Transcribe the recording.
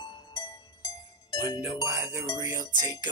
Wonder why the real take